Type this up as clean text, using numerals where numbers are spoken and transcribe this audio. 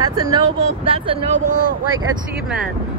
That's a noble like achievement.